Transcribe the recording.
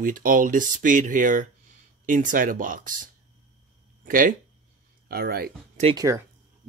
With all this spade here inside the box. Okay? All right. Take care.